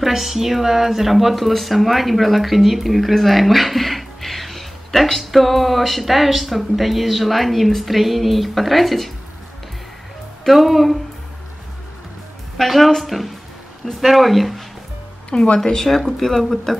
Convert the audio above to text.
Просила, заработала сама, не брала кредиты, микрозаймы. Так что считаю, что когда есть желание и настроение их потратить, то, пожалуйста, на здоровье. Вот, а еще я купила вот